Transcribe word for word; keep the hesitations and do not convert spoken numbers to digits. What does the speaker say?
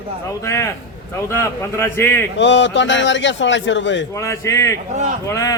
चौदा, चौदा, पंधराशे. हो, तोंडाने वर घ्या, सोळाशे रुपये. सोळाशे, सोळा.